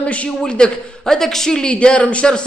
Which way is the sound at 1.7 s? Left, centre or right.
Left.